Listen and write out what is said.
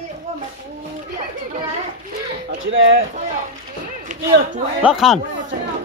Lab khas.